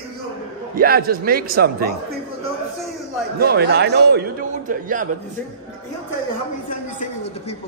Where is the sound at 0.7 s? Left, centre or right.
Right.